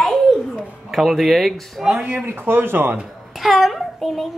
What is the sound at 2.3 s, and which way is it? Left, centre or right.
Speech, right.